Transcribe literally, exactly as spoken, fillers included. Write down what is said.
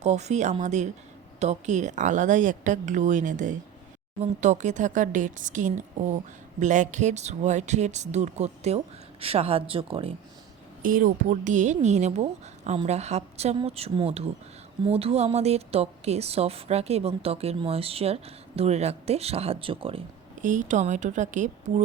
Coffee আমাদের ত্বকের আলাদাই একটা গ্লো এনে দেয় এবং ত্বকে থাকা ডেড স্কিন ও black heads, white heads দূর করতেও সাহায্য করে। এর ওপর দিয়ে নিয়ে নেব আমরা হাফ চামচ মধু। মধু আমাদের ত্বককে সফট রাখে এবং ত্বকের ময়েশ্চার ধরে রাখতে সাহায্য করে। এই টমেটোটাকে পুরো।